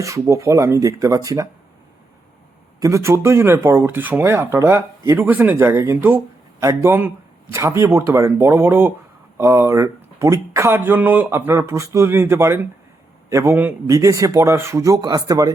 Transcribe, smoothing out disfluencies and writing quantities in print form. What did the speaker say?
শুভ ফল আমি দেখতে পাচ্ছি না। কিন্তু 14 জুনের পরবর্তী সময়ে আপনারা এডুকেশনের জায়গায় কিন্তু একদম ঝাঁপিয়ে পড়তে পারেন। বড় বড় পরীক্ষার জন্য আপনারা প্রস্তুতি নিতে পারেন এবং বিদেশে পড়ার সুযোগ আসতে পারে।